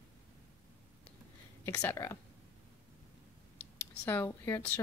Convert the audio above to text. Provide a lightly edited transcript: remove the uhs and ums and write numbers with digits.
etc. So here it's